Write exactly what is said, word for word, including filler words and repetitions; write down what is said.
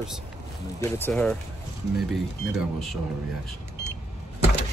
I'm gonna give it to her. Maybe, maybe I will show her reaction.